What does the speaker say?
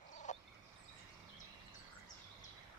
(no speech)